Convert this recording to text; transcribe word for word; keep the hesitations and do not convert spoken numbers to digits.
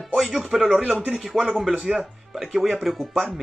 Oye, Jux, pero los Rillaboom tienes que jugarlo con velocidad. ¿Para qué voy a preocuparme?